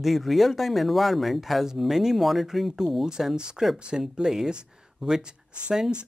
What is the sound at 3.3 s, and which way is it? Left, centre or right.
Speech, right.